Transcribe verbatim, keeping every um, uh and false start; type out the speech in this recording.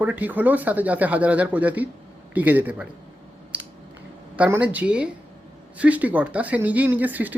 করে ঠিক হলো সাথে যাতে হাজার হাজার প্রজাতি টিকে যেতে পারে। তার মানে যে সৃষ্টিকর্তা সে নিজেই নিজের সৃষ্টি।